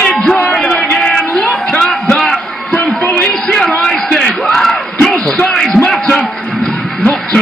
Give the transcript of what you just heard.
Drive again. Look at that from Felicia Rysted. Does size matter? Not to